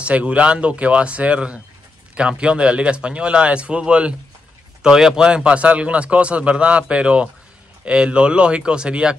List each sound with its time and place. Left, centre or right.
0.0 s speech: right